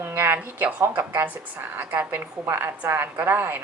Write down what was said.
งานที่เกี่ยวข้องกับการศึกษาการเป็นครูบาอาจารย์ก็ได้